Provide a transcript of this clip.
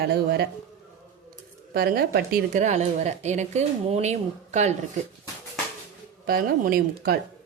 அளவு வர பாருங்கள், பட்டி இருக்கிற அளவு வர எனக்கு 3.75 இருக்குது. பாருங்கள், 3.75.